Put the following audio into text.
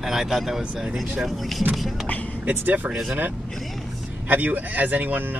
And I thought that was, I think so. It's different, isn't it? It is. Has anyone